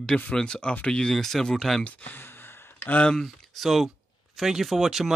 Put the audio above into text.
Difference after using it several times. So thank you for watching my